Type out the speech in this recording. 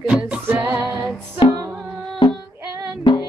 A sad song and